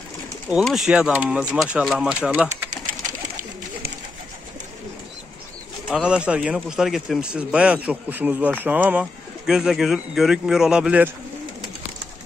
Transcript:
Olmuş ya damımız maşallah maşallah. Arkadaşlar yeni kuşlar getirmişsiniz. Bayağı çok kuşumuz var şu an ama gözle görükmüyor olabilir.